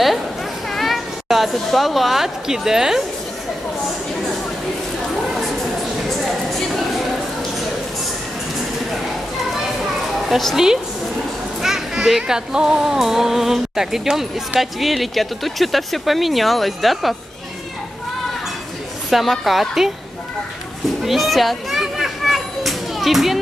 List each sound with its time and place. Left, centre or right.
0.7 s speech: centre
6.0 s a sound: centre
10.1 s a child's voice: centre
19.0 s a child's voice: centre
21.0 s children playing: centre